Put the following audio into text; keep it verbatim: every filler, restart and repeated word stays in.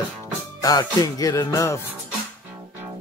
I can't get enough.